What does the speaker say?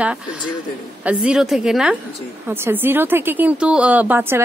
Zero থেকে না? আচ্ছা, জিরো থেকে কিন্তু বাচ্চারা।